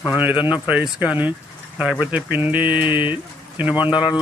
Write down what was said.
మనం ఏదన్నా ఫ్రైస్ కానీ లేకపోతే పిండి తినుబండాలలో.